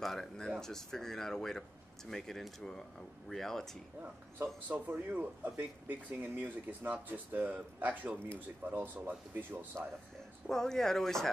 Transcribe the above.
About it, and then just figuring out a way to make it into a reality. Yeah. So for you, a big, big thing in music is not just the actual music, but also like the visual side of things. Well, yeah, it always has.